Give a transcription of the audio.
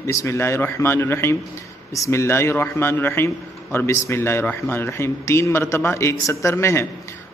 बिस्मिल्लाहिर्रहमानिर्रहीम, बिस्मिल्लाहिर्रहमानिर्रहीम और बिस्मिल्लाहिर्रहमानिर्रहीम 3 मरतबा एक सतर में है।